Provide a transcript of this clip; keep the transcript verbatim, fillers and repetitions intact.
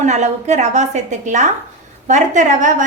அளவுக்கு ரவா சேர்த்துக்கலாம். வறுத்த ரவை.